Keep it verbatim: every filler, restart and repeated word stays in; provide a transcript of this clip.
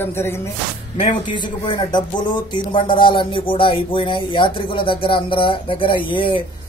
జరిగింది. మేము తీసుకుపోయిన డబ్బులు, తినుబండరాలన్నీ కూడా అయిపోయినాయి. యాత్రికుల దగ్గర అందరి దగ్గర ఏ